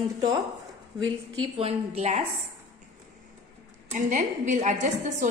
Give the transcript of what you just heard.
On the top, we'll keep one glass and then we'll adjust the